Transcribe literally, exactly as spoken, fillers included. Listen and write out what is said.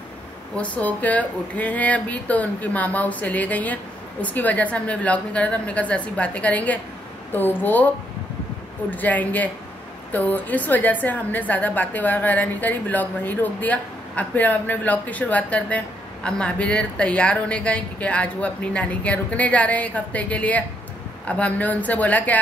वो सो के उठे हैं अभी, तो उनकी मामा उसे ले गई हैं, उसकी वजह से हमने व्लॉग नहीं करा था। हमने कहा ऐसी बातें करेंगे तो वो उठ जाएंगे, तो इस वजह से हमने ज़्यादा बातें वगैरह नहीं करी, व्लॉग वहीं रोक दिया। अब फिर हम अपने व्लॉग की शुरुआत करते हैं। अब महावीर तैयार होने गए क्योंकि आज वो अपनी नानी के यहाँ रुकने जा रहे हैं एक हफ्ते के लिए। अब हमने उनसे बोला कि।